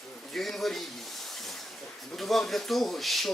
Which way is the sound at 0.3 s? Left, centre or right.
Centre.